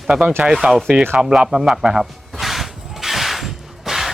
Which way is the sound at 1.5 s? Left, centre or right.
Centre.